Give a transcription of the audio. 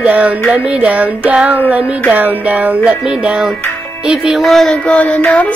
Down, let me down, down, let me down, down, let me down. If you wanna go, then I'll be.